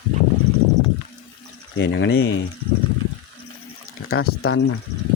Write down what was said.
Yan ngani. Kakastan na.